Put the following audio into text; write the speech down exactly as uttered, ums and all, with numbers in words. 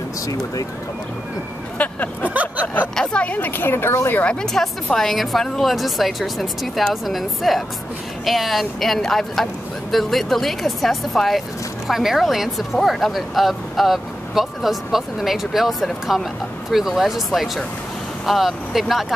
And see what they can come up with. As I indicated earlier, I've been testifying in front of the legislature since two thousand six, and and I've, I've, the, the League has testified primarily in support of, of, of both of those both of the major bills that have come through the legislature. Um, they've not got.